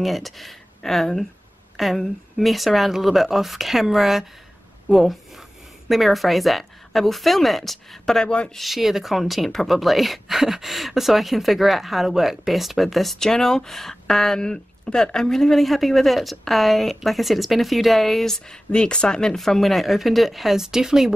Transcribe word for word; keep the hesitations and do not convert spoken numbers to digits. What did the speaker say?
It um, and mess around a little bit off camera. Well, let me rephrase that. I will film it, but I won't share the content probably, so I can figure out how to work best with this journal. Um, but I'm really, really happy with it. I, like I said, it's been a few days. The excitement from when I opened it has definitely